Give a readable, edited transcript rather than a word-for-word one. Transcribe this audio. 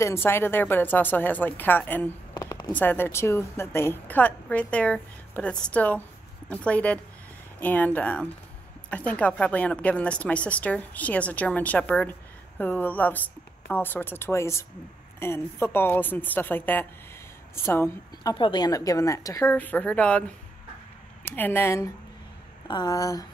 Inside of there, but it also has like cotton inside there too that they cut right there, but it's still inflated. And I think I'll probably end up giving this to my sister. She has a German Shepherd who loves all sorts of toys and footballs and stuff like that. So I'll probably end up giving that to her for her dog. And then